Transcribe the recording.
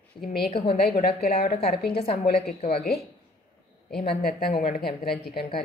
ඉතින් මේක හොඳයි ගොඩක් වෙලාවට කරපිංච සම්බොලක් එක්ක වගේ. එහෙමත් නැත්නම් ඔයගොල්ලන්ට කැමති නම් චිකන් කරි.